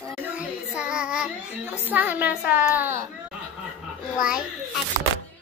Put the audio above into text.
Sorry, Massa. Like.